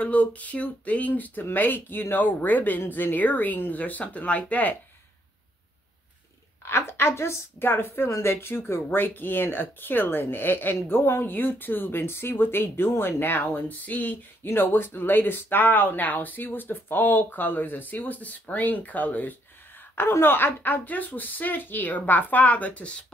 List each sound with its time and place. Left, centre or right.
0.0 s speech: left
6.6 s speech: left
11.3 s speech: left
20.1 s speech: left